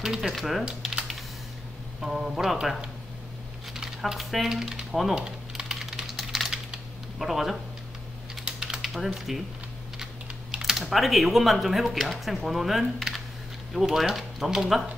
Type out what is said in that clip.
Printf 뭐라고 할까요? 학생 번호 뭐라고 하죠? %d. 빠르게 요것만 좀 해볼게요. 학생 번호는 요거 뭐예요? 넘버인가?